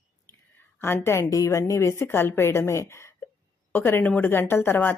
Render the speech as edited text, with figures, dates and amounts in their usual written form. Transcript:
అంతే అండి, ఇవన్నీ వేసి కలిపేయడమే. ఒక 2-3 గంటల తర్వాత.